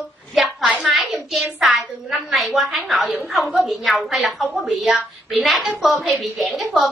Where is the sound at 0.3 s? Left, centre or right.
Centre.